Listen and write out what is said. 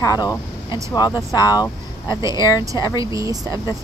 Cattle, and to all the fowl of the air, and to every beast of the